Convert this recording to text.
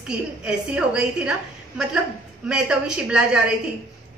Skin ऐसी हो गई थी ना, मतलब मैं तभी शिमला जा रही थी।